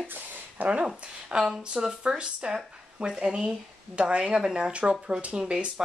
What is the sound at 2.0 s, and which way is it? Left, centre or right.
Speech, right.